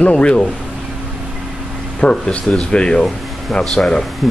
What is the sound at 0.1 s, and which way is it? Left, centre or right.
Speech, left.